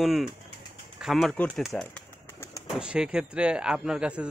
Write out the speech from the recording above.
খামার করতে চায়, তো সেক্ষেত্রে আপনার কাছে।